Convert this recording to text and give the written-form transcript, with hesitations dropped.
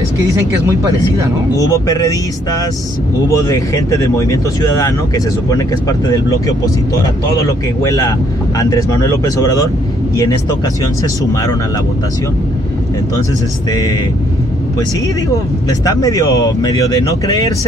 Es que dicen que es muy parecida, ¿no? Hubo perredistas, hubo de gente del Movimiento Ciudadano, que se supone que es parte del bloque opositor a todo lo que huela Andrés Manuel López Obrador, y en esta ocasión se sumaron a la votación. Entonces, pues sí, digo, está medio de no creerse.